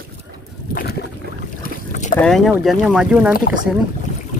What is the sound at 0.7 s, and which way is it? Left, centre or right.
Boat, left.